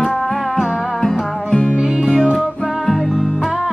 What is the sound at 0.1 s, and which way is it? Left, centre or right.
Music, centre.